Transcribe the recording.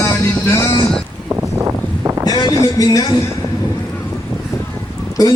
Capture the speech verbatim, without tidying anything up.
Lillah. Değerli müminler,